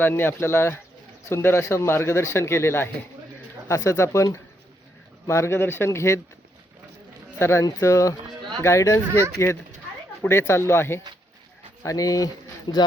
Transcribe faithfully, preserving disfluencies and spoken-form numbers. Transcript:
सरांनी आपल्याला सुंदर असं मार्गदर्शन केलेलं आहे. असंच आपण मार्गदर्शन घेत, सरांचं गायडन्स घेत घेत पुढे चाललो आहे आणि जा.